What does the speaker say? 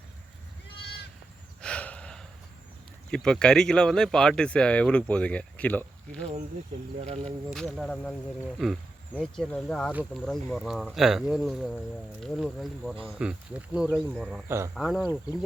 இப்போ கறிக்கெல்லாம் வந்து இப்போ ஆட்டு எவ்வளோக்கு போகுதுங்க கிலோ? கிலோ வந்து செம்பிளியாடாக இருந்தாலும் சரி, எல்லா இடம் இருந்தாலும் சரிங்க. மேய்ச்சலில் வந்து 650 ரூபாய்க்கு போடுறோம், 700 ரூபாய்க்கும் போடுறோம், 800 ரூபாய்க்கும் போடுறோம். ஆனால் குஞ்சு.